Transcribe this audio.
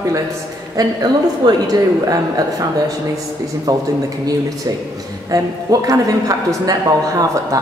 Fabulous. And a lot of the work you do at the foundation is involved in the community. What kind of impact does netball have at that